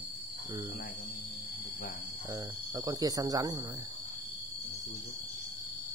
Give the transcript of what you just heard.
Ừ. Con này con đực vàng. Con kia săn rắn thì nói.